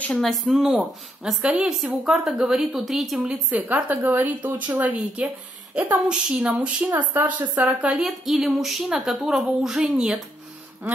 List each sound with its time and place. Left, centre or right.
0.2 s a woman's voice: centre
3.4 s a woman's voice: right
8.0 s a woman's voice: centre